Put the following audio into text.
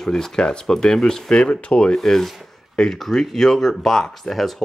For these cats, but Bamboo's favorite toy is a Greek yogurt box that has